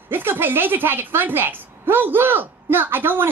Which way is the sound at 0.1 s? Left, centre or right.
Right.